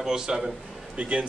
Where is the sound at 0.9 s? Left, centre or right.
Right.